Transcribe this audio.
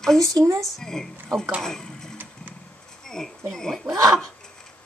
Are you seeing this? Oh god. Wait, what? Ah!